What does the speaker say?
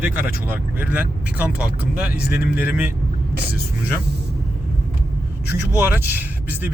Yedek araç olarak verilen Picanto hakkında izlenimlerimi size sunacağım. Çünkü bu araç bizde